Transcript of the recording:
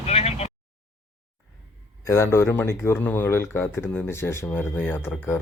ഏതാണ്ട് ഒരു മണിക്കൂറിന് മുകളിൽ കാത്തിരുന്നതിന് ശേഷമായിരുന്നു യാത്രക്കാർ.